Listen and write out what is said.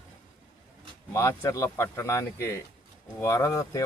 మాచర్ల పట్టణానికి వరద.